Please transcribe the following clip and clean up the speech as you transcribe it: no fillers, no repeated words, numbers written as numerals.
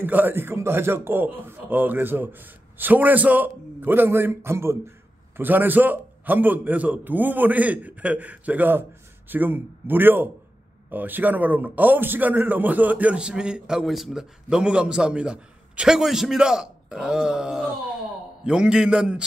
입금도 하셨고, 그래서 서울에서 교장 선생님 한 분, 부산에서 한 분 해서 두 분이 제가 지금 무려 시간을 말하면 9시간을 넘어서 열심히 하고 있습니다. 너무 감사합니다. 최고이십니다. 용기 있는.